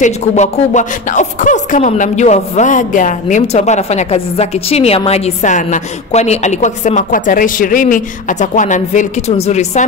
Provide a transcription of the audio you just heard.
Stage kubwa kubwa, na of course kama mnamjua Vaga ni mtu ambaye anafanya kazi zake chini ya maji sana, kwani alikuwa akisema kwa tarehe 20 atakuwa na unveil kitu nzuri sana.